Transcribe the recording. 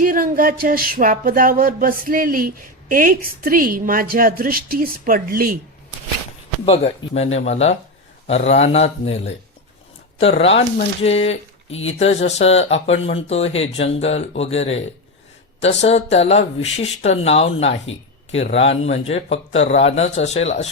रंगाच्या श्वापदावर बसलेली एक स्त्री माझ्या दृष्टीस पडली. बघा, मैंने मला रानात नेलंय. तर रान म्हणजे इथं जसं आपण म्हणतो हे जंगल वगैरे, तसं त्याला विशिष्ट नाव नाही की रान म्हणजे फक्त रानच असेल.